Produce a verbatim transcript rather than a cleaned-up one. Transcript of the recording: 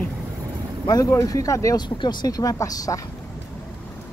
Mas eu glorifico a Deus, porque eu sei que vai passar.